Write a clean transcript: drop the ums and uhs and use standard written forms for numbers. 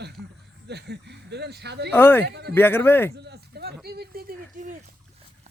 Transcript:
ওই বিয়া করবে? টিভি দিয়ে দিবি, টিভি।